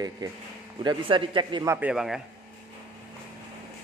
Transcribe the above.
Oke. Udah bisa dicek di map ya Bang ya.